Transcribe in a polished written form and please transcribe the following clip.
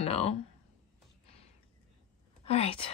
No. All right.